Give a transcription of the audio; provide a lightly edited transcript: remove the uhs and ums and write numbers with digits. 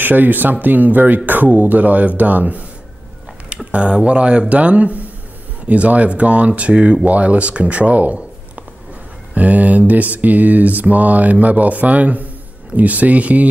Show you something very cool that I have done. What I have done is I have gone to wireless control, and this is my mobile phone. You see here.